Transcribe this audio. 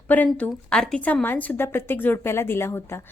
परंतु आरतीचा मानसुद्धा प्रत्येक जोडप्याला दिला होता.